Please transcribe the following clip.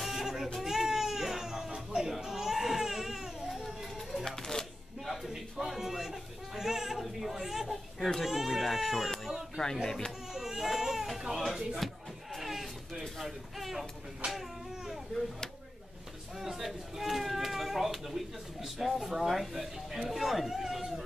Getting rid of the and not knocking it out. You have to hit combos with it. I don't want to be like. Heretic will be back shortly. Crying baby. You play a card to help them in there, and you this deck is clearly really good. The problem, the weakness of this deck is the Small fry. fact that it can't What are you doing? It goes.